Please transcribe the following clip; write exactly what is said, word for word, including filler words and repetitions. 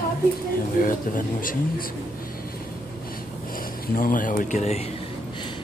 And we're at the vending machines. Normally I would get a